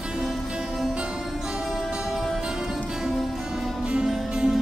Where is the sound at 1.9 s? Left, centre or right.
Centre.